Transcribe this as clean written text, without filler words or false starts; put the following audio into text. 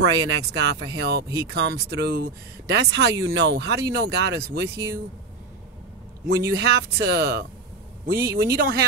Pray and ask God for help. He comes through. That's how you know. How do you know God is with you? When you have to, when you don't have